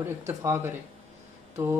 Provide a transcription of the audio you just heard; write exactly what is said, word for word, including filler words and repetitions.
इक्तफ़ा करे। तो।